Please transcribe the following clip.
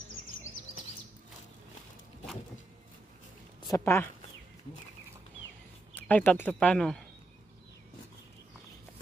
Isa pa. Ay, tatlo pa, no?